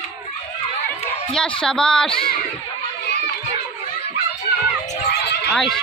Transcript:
या शाबाश।